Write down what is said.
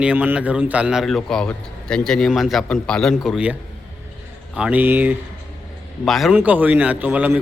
नियमांना धरून चालणारे लोक आहोत, त्यांच्या नियमांचं आपण पालन करूया. आणि बाहेरून का होईना तुम्हाला मी.